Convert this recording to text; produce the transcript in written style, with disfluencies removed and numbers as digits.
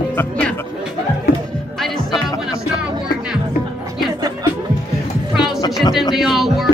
Yeah. I decide when I start work now. Yeah. Proud to then they all work.